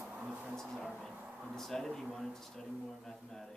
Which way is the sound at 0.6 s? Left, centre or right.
Centre.